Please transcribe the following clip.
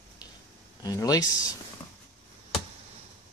And release.